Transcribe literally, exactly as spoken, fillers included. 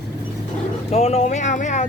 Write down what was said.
No no ไม่เอาไม่เอา。